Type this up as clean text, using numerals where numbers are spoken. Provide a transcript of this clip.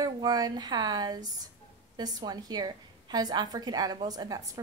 One has, this one here, has African animals, and that's for